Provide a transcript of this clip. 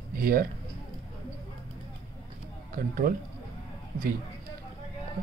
Here, Control V.